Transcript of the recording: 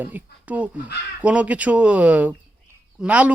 একটু কোনো কিছু না।